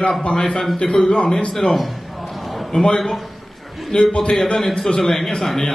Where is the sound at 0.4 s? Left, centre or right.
Left.